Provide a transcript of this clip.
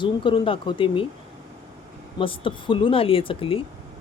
Zoom करून दाखवते मी. मस्त फुलून आली आहे चकली.